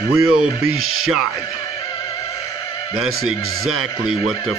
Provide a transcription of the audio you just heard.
Will be shot. That's exactly what the